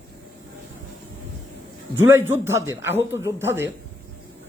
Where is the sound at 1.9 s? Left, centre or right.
Centre.